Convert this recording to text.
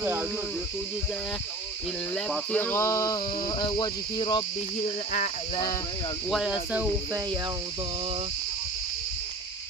تجزى إلا ابتغاء وجه ربه الأعلى ولسوف يرضى.